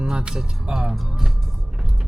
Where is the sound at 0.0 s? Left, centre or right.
Right.